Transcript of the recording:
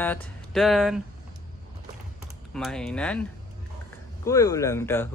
Dan mainan kue ulang tahun.